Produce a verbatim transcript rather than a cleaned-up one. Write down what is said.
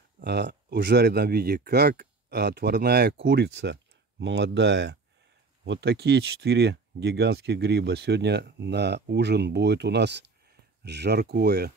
А, в жареном виде, как отварная курица молодая. Вот такие четыре гигантских гриба. Сегодня на ужин будет у нас жаркое.